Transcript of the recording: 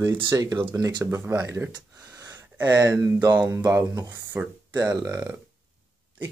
Weet zeker dat we niks hebben verwijderd. En dan wou ik nog vertellen. Ik